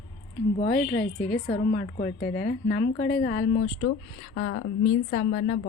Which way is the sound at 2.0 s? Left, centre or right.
Left.